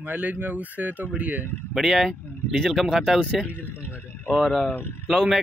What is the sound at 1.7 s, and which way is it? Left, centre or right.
Speech, centre.